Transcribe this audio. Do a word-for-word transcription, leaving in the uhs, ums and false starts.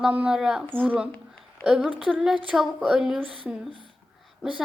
Adamlara vurun. Öbür türlü çabuk ölürsünüz. Mesela.